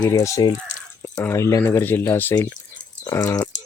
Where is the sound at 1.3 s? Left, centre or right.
Left.